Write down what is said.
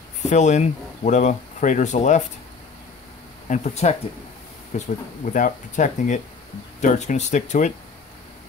Fill in whatever craters are left and protect it, because without protecting it, dirt's going to stick to it.